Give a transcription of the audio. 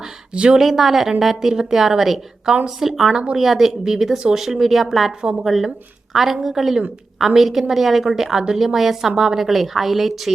July 4, 2026 വരെ council അണമുറിയാതെ വിവിധ social media പ്ലാറ്റ്ഫോമുകളിലും അരങ്ങുകളിലും American മലയാളികളുടെ അതുല്യമായ സംഭാവനകളെ ഹൈലൈറ്റ്.